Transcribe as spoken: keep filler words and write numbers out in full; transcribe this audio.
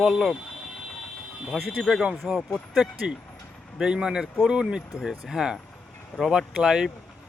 বল্লভ, ঘসেটি বেগম সহ প্রত্যেকটি বেইমানের করুণ মৃত্যু হয়েছে। হ্যাঁ, রবার্ট ক্লাইভ।